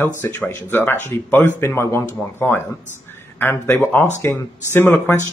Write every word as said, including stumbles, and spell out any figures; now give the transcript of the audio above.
Health situations that have actually both been my one-to-one clients, and they were asking similar questions.